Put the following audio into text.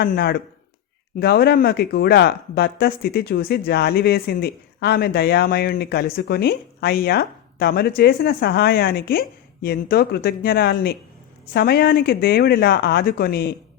అన్నాడు. గౌరమ్మకి కూడా భర్త స్థితి చూసి జాలి వేసింది. ఆమె దయామయుణ్ణి కలుసుకొని, అయ్యా, తమరు చేసిన సహాయానికి ఎంతో కృతజ్ఞరాల్ని. సమయానికి దేవుడిలా ఆదుకొని.